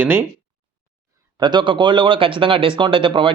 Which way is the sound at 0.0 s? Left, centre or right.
Right.